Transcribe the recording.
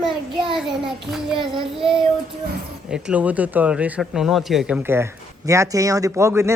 ગયા છે એના ખીલ્યા છે એટલે એવું થયું હશે. એટલું બધું તો રિસોર્ટનું ન થયું, કેમ કે જ્યાંથી અહીંયા સુધી પહોંચવી જ નહીં.